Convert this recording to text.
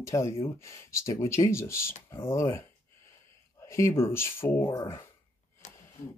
Tell you, stick with Jesus. Hallelujah. Hebrews 4.